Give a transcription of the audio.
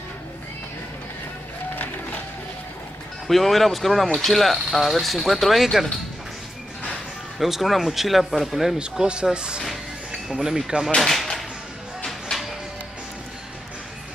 Pues yo me voy a ir a buscar una mochila, a ver si encuentro. Ven, Iker. Voy a buscar una mochila para poner mis cosas, para poner mi cámara.